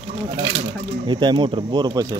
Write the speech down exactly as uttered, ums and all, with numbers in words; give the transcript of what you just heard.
इथं आहे motor, bore पैसे.